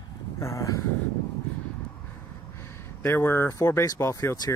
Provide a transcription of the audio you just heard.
There were 4 baseball fields here.